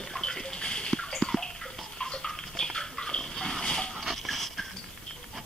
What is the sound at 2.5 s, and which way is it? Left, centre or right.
Bathtub, left.